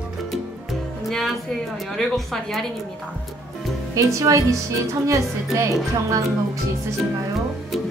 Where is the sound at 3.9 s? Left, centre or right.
Right.